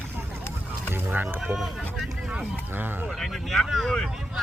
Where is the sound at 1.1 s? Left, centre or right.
Right.